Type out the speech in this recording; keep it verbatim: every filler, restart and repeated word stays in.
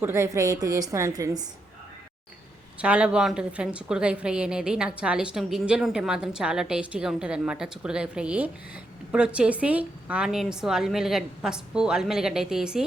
చిక్కుడుకాయ ఫ్రై అయితే చేస్తున్నాను ఫ్రెండ్స్. చాలా బాగుంటుంది ఫ్రెండ్స్ చిక్కుడుకాయ ఫ్రై అనేది, నాకు చాలా ఇష్టం. గింజలు ఉంటే మాత్రం చాలా టేస్టీగా ఉంటుంది అనమాట చిక్కుడుకాయ ఫ్రై. ఇప్పుడు వచ్చేసి ఆనియన్స్, అల్లిమెల్లిగడ్డ, పసుపు, అల్లిమెల్లిగడ్డ అయితే వేసి.